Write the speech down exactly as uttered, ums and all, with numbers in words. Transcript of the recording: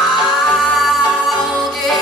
I'll get.